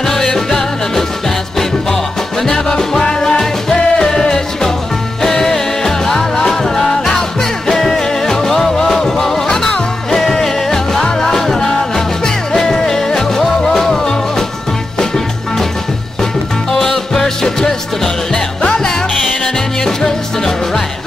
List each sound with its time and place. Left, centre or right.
0.0 s music: centre
3.0 s music: left
16.7 s music: centre
19.4 s music: centre